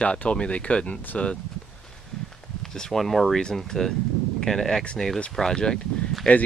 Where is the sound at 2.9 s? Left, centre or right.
Centre.